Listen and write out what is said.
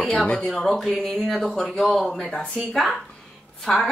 Από την Ορόκλινη είναι το χωριό με τα Σίκα.